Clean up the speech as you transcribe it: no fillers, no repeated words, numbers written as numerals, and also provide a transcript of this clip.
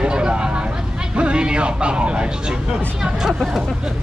过来，你好，放吼来一千。